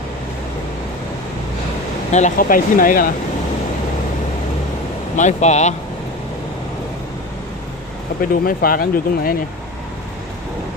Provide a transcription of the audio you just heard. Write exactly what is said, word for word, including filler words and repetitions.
ให้เราเข้าไปที่ไหนกันนะ ไม้ฝา เราไปดูไม้ฝากันอยู่ตรงไหนเนี่ย